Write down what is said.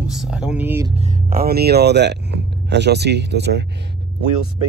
I don't need all that. As y'all see, those are wheel space.